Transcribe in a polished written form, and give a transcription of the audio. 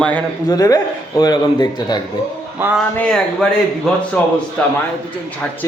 মা এখানে পুজো দেবে, ও এরকম দেখতে থাকবে। মানে একবারে বীভৎস অবস্থা, মায়ের পিছন ছাড়ছে।